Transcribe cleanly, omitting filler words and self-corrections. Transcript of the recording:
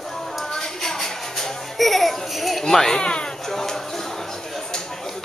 うまい？